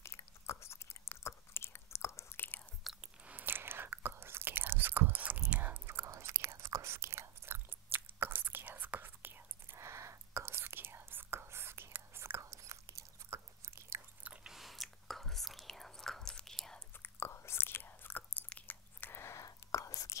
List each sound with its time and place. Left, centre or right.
0.0 s chewing: left
3.0 s chewing: right
5.6 s whispering: right
12.4 s chewing: right
14.2 s biting: centre
14.5 s whispering: centre
17.0 s chewing: left
19.3 s whispering: left